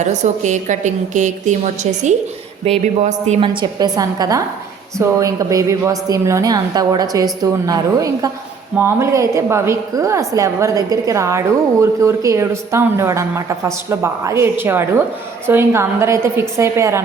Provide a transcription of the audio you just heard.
So cake cutting, cake theme వచ్చేసి baby boss theme అని చెప్పేశాను కదా. సో ఇంకా బేబీ బాస్ థీమ్లోనే అంతా కూడా చేస్తూ ఉన్నారు. ఇంకా మామూలుగా అయితే భవిక్ అసలు ఎవరి దగ్గరికి రాడు, ఊరికి ఊరికి ఏడుస్తూ ఉండేవాడు అనమాట. ఫస్ట్లో బాగా ఏడ్చేవాడు. సో ఇంకా అందరైతే ఫిక్స్ అయిపోయారు.